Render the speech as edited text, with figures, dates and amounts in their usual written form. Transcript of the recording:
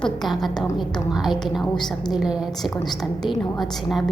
Pagkakataong ito nga ay kinausap ni Lilet si Constantino at sinabi.